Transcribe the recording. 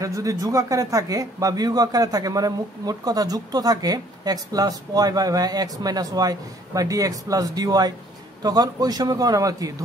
যদি যোগ আকারে থাকে বা বিয়োগ আকারে থাকে, মানে মোট কথা যুক্ত থাকে, x plus Y বা x minus Y বা dx plus dy, তখন ওই সমীকরণ আমার কি?